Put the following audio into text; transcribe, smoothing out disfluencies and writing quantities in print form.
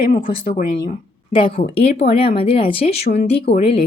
মুখস্থ করে নিও। দেখো, এরপরে আমাদের আছে সন্ধি করে।